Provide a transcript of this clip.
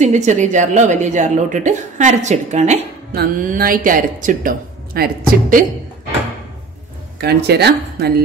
ഇതിന്റെ ചെറിയ ജാറിലോ വലിയ ജാറിലോ ഇട്ടിട്ട് അരച്ചെടുക്കുകയാണേ. നന്നായിട്ട് അരച്ചിട്ടോ, അരച്ചിട്ട് കാണിച്ചു തരാം. നല്ല